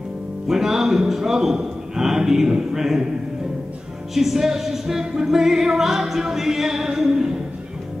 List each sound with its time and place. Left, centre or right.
0.5 s a man's voice: centre
4.1 s music: centre